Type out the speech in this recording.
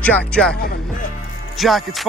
Jack, Jack. Jack, it's